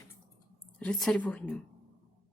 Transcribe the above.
Рицарь вогню.